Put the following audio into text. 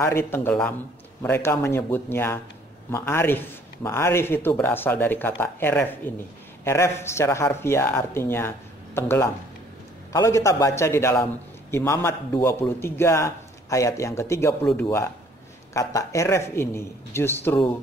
Tenggelam, mereka menyebutnya Ma'arif. Ma'arif itu berasal dari kata eref ini. Eref secara harfiah artinya tenggelam. Kalau kita baca di dalam Imamat 23 ayat yang ke-32, kata eref ini justru